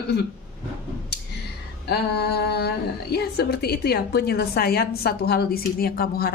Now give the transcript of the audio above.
Ya seperti itu ya, penyelesaian satu hal di sini yang kamu harapkan.